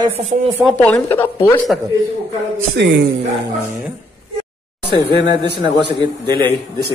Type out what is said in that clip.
Foi uma polêmica da posta, cara. Sim. Você vê, né, desse negócio aqui dele aí, desse.